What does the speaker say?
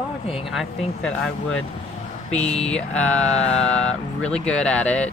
Vlogging, I think that I would be really good at it.